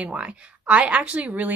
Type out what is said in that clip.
I actually really